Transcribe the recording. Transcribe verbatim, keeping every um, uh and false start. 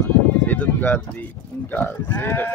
Dedos do gado de Ingazeira.